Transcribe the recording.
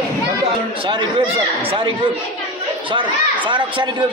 Sir ఇటువైపు sir, sir ఇటువైపు sir, sir ఒకసారి ఇటువైపు.